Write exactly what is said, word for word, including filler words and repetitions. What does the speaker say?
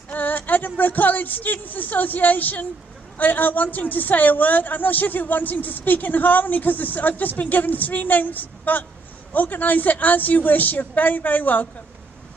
Uh, Edinburgh College Students' Association are, are wanting to say a word. I'm not sure if you're wanting to speak in harmony because I've just been given three names, but organise it as you wish. You're very, very welcome.